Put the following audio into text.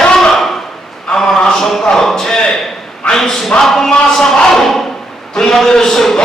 না। আমার আশঙ্কা হচ্ছে তোমাদের।